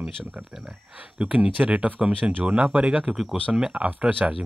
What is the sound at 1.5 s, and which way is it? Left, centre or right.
Speech, right.